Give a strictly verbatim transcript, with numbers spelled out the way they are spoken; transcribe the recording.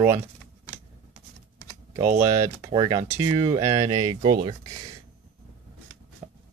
One. Golett, Porygon two, and a Golurk.